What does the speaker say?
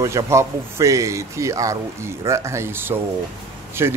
ดยเฉพาะบุฟเฟ่ที่อารุอิและไฮโซ ช